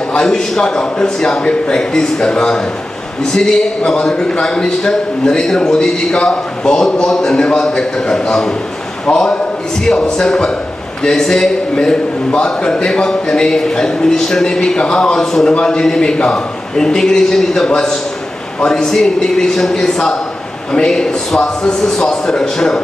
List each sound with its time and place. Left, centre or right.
0.1 s a man's voice: centre